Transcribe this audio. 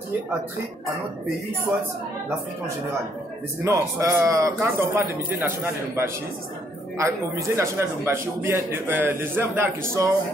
Qui est attrait à notre pays, soit l'Afrique en général. Non, quand on parle du musée national de Lubumbashi, au musée national de Lubumbashi, ou bien les œuvres d'art qui sont